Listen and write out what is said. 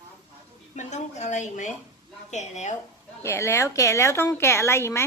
มันต้องอะไรอีกไหม แกะแล้ว แกะแล้วแกะแล้วต้องแกะอะไรอีกไหม